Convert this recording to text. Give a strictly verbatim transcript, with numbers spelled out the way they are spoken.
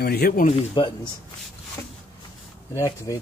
And when you hit one of these buttons, it activates.